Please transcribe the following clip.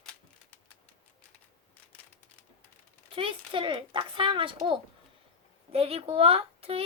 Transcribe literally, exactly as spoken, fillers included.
트위스트를 딱 사용하시고 내리고와 트위.